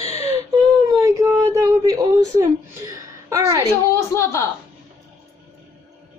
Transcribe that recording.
Oh my god, that would be awesome. Alrighty. She's a horse lover.